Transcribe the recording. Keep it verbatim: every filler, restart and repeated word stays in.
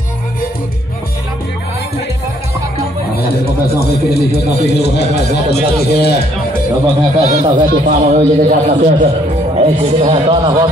A competição vem filho de jeito na pista, representa a cidade de Gé. Representa a Vete Farma, oitenta e quatro na festa. Em seguida retorna, volta.